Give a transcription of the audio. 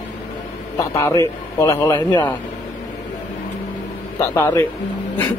Tak tarik oleh-olehnya. Tak tarik.